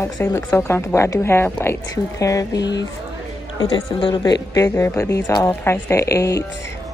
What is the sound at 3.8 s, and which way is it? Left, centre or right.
A woman's voice, centre.